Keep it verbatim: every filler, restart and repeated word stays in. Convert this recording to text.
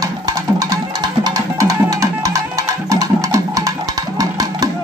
(no speech)